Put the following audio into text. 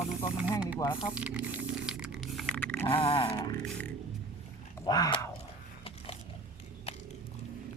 ดูตอนมันแห้งดีกว่าครับ ว้าว